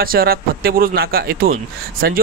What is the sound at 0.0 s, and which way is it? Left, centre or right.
Speech, right.